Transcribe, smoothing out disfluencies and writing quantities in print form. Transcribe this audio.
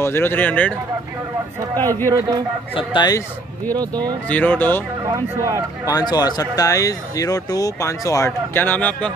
0300 2702 27 02 02 508 508 2702508। क्या नाम है आपका?